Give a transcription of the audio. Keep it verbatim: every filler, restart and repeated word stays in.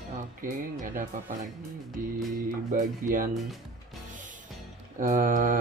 Oke, nggak ada apa-apa lagi di bagian uh,